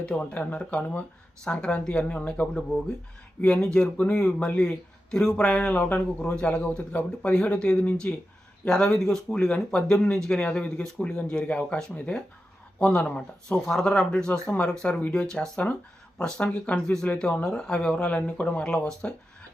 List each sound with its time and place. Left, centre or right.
0.0 s speech: centre